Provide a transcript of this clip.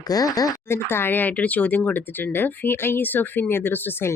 അതിന് താഴെയായിട്ടൊരു ചോദ്യം കൊടുത്തിട്ടുണ്ട്. ഫി ഐ സൊഫിൻ യദ്റുസു.